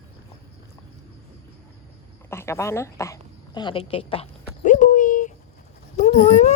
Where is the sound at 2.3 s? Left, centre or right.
Centre.